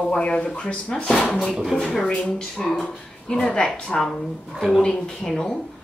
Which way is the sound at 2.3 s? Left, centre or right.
Centre.